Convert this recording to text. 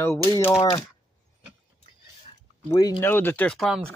We know that there's problems.